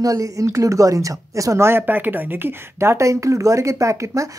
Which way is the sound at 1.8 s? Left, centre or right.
Right.